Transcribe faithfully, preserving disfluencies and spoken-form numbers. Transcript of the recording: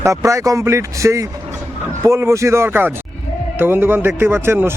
প্রায় কমপ্লিট সেই পোল বসিয়ে দেওয়ার কাজ। তো বন্ধুগণ, দেখতেই পাচ্ছেন।